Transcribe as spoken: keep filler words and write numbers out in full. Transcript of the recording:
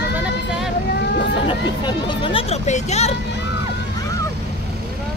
Nos van a pisar. Nos van a pisar, nos van a atropellar.